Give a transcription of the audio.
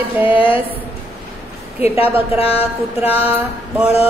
ભેંસ, ઘેટા બકરા, કૂતરા, બળદ.